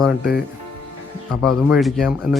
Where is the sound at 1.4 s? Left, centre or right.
Centre.